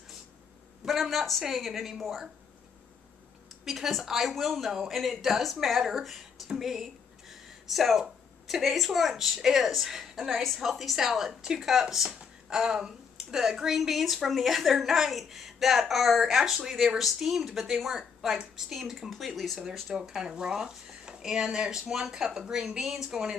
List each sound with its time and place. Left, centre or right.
0.8 s speech: centre
3.6 s speech: centre